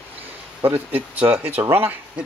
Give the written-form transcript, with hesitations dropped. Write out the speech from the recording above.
But it's a runner.